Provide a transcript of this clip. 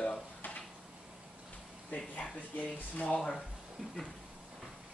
The gap is getting smaller.